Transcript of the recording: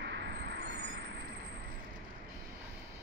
(no speech)